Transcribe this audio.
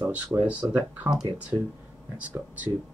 Those squares, so that can't be a 2. That's got to